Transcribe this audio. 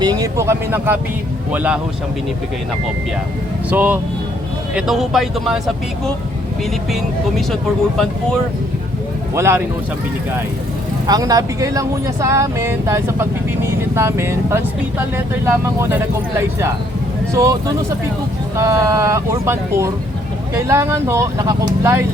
Humingi po kami ng copy, wala ho siyang binibigay na kopya. So, ito ho ba ay dumaan sa PCUP, Philippine Commission for Urban Poor? Wala rin ho siyang binigay. Ang nabigay lang ho niya sa amin dahil sa pagpipimilit namin, transmittal letter lamang ho na nag-comply siya. So, doon ho sa PCUP Urban Poor, kailangan ho nakakomply.